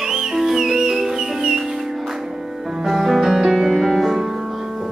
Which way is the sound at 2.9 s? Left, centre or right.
Centre.